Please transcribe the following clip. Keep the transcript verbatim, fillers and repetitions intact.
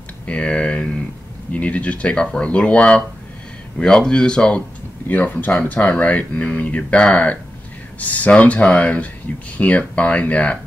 and you need to just take off for a little while. We all do this all, you know, from time to time, right? And then when you get back, sometimes you can't find that.